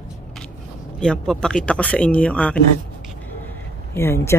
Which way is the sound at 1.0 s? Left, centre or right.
Centre.